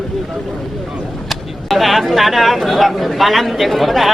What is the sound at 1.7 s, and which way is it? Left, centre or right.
Speech, centre.